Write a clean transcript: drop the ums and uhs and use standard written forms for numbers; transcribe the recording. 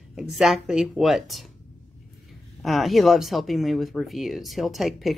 Exactly what he loves helping me with reviews. He'll take pictures.